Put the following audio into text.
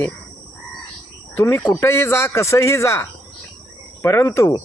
तुम्ही कुठेही जा, कसंही जा, परंतु.